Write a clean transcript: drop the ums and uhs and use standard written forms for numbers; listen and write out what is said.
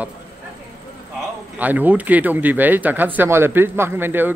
Ein Hut geht um die Welt. Da kannst du ja mal ein Bild machen, wenn der